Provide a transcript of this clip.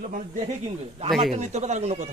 মানে দেখে কিনবে, আমারটা নিতে হবে তার কোনো কথা।